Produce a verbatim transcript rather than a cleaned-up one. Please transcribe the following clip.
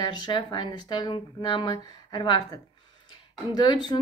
Chef eine Stellungnahme erwartet. Im deutschen